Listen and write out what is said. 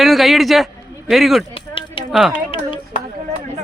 കൈയടിച്ചേ. Very good. ആ.